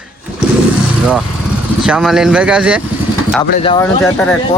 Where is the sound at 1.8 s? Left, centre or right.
Centre.